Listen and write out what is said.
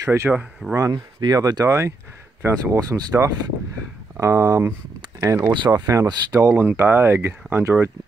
Treasure run the other day. Found some awesome stuff. And also I found a stolen bag under a